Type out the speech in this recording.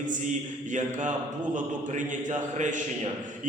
Яка була до прийняття хрещення.